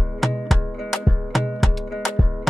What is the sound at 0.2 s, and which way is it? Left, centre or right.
Music, centre.